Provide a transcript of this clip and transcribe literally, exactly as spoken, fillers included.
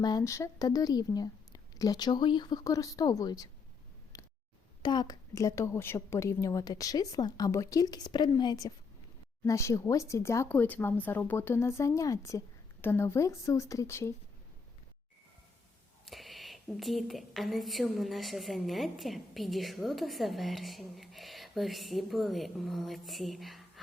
Менше та дорівнює. Для чого їх використовують? Так, для того, щоб порівнювати числа або кількість предметів. Наші гості дякують вам за роботу на занятті. До нових зустрічей! Діти, а на цьому наше заняття підійшло до завершення. Ви всі були молодці.